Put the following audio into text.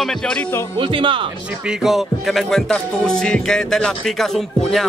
Meteorito. Última. MC Pico, que me cuentas tú, sí que te las picas un puñado.